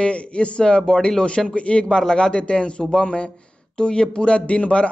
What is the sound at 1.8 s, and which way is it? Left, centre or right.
A man's voice, left.